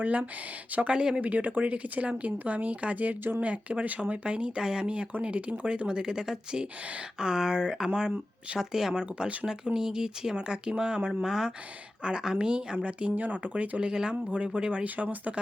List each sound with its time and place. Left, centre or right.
0.0 s speech: right
0.9 s speech: centre
1.2 s speech: right
4.0 s speech: right
14.8 s speech: right